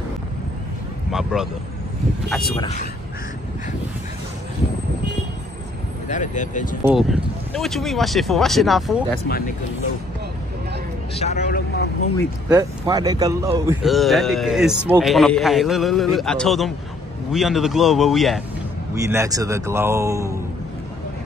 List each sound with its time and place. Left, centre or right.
1.1 s a man's voice: centre
2.6 s speech: left
6.0 s speech: left
6.9 s speech: centre
11.1 s vehicle: left
12.4 s a man's voice: centre